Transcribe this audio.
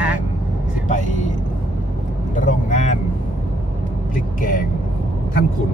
สิไป โรงงาน พริกแกง ท่านขุน